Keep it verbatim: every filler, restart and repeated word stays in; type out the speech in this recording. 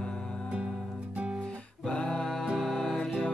Várja.